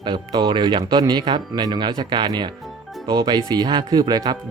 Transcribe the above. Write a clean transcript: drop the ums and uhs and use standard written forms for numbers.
เติบโตเร็วอย่างต้นนี้ครับในหน่วยงานราชการเนี่ยโตไป 4-5 คืบเลยครับ